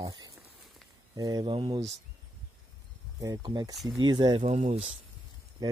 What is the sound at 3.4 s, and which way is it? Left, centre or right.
Speech, right.